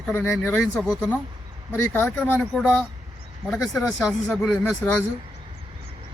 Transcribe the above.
ఇక్కడ నేను నిర్వహించబోతున్నాం. మరి ఈ కార్యక్రమాన్ని కూడా మడకశిర శాసనసభ్యులు ఎంఎస్ రాజు.